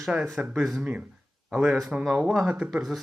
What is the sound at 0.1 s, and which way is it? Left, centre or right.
Speech, centre.